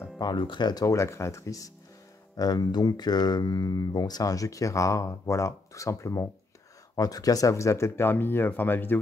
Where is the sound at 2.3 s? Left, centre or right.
Left.